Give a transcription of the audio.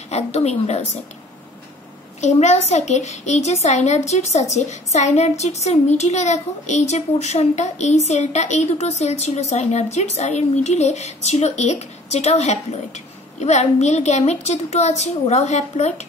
একদম এমব্রায়োস্যাকে। এমব্রায়োস্যাকের এই যে সাইনার্জিডস আছে, সাইনার্জিডসের মিডিলে দেখো এই যে পোর্শনটা, এই সেলটা, এই দুটো সেল ছিল সাইনার্জিডস, আর এর মিডিলে ছিল এগ, যেটাও হ্যাপ্লয়েড। এবার মেল গ্যামেট যে দুটো আছে ওরাও হ্যাপ্লয়েড।